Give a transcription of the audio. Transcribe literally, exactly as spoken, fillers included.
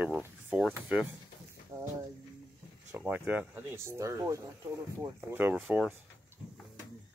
October fourth, fifth, Uh, something like that. I think it's third. fourth, October fourth. October fourth.